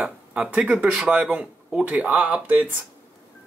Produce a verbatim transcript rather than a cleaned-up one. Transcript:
Artikelbeschreibung, O T A-Updates.